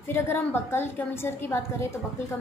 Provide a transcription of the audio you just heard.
फिर अगर हम बकल कमिसर की बात करें तो बकल।